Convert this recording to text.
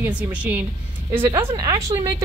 CNC machined is it doesn't actually make the